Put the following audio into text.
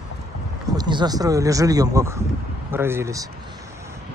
Хоть не застроили жильем, как грозились.